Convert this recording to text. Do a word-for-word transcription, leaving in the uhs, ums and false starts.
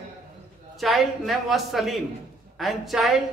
Child name was Salim and child.